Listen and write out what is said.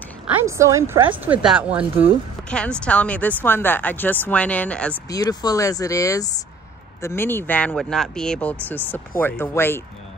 I'm so impressed with that one, Boo. Ken's telling me this one that I just went in, as beautiful as it is, the minivan would not be able to support the weight.